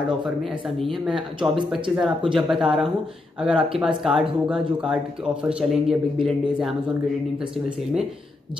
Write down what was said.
Offer में, ऐसा नहीं है। मैं 24-25 हज़ार आपको जब बता रहा हूँ, अगर आपके पास कार्ड होगा, जो कार्ड के ऑफर चलेंगे Big Billion Days, Amazon Great Indian Festival sale में,